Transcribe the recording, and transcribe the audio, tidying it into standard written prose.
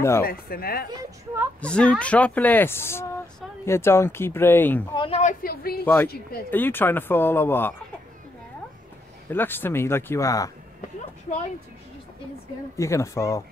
No. Isn't it? Zootropolis. Oh, sorry. Your donkey brain. Oh, now I feel really stupid. Are you trying to fall or what? No. It looks to me like you are. I'm not trying to, she just is going to. You're going to fall.